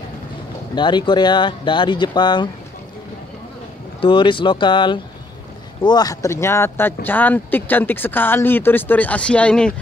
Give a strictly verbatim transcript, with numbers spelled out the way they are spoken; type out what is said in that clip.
Dari Korea, dari Jepang, turis lokal. Wah, ternyata cantik-cantik sekali turis-turis Asia ini.